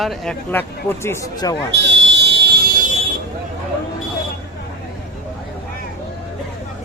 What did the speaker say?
1,25,000 চাওয়া।